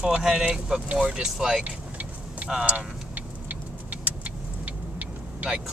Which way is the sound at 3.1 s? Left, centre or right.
Right.